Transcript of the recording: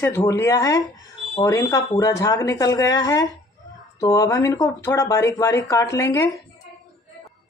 धो लिया है और इनका पूरा झाग निकल गया है। तो अब हम इनको थोड़ा बारीक बारीक काट लेंगे।